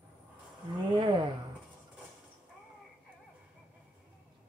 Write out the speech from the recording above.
Yeah.